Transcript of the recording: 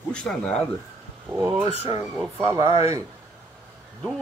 Custa nada. Poxa, vou falar, hein?